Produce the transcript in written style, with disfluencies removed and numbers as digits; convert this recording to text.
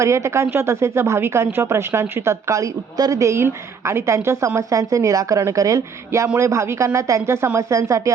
पर्यटकांच्या तसेच भाविकांच्या प्रश्नांची तत्काळी उत्तर देईल आणि त्यांच्या समस्यांचे निराकरण करेल. यामुळे भाविकांना त्यांच्या समस्यांसाठी.